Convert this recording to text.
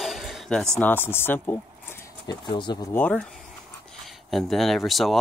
That's nice and simple. It fills up with water, and then every so